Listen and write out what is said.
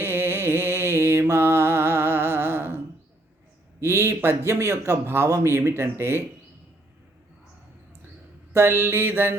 ఈ పద్యం యొక్క భావం ఏమిటంటే, తల్లిదండ్రులు.